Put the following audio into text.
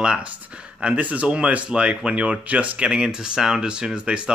Last. And this is almost like when you're just getting into sound as soon as they start.